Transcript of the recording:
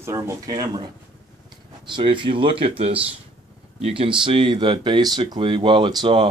Thermal camera. So if you look at this, you can see that basically while it's off,